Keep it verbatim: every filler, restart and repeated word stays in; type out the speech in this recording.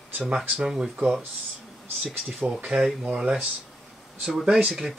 To maximum, we've got sixty-four K more or less. So we're basically